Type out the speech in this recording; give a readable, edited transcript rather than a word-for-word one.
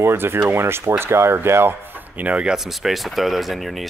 Boards, if you're a winter sports guy or gal, you know, you got some space to throw those in your knee.